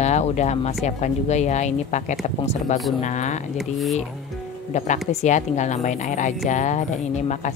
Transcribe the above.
Udah Emak siapkan juga ya, ini pakai tepung serbaguna, jadi udah praktis ya, tinggal nambahin air aja. Dan ini maka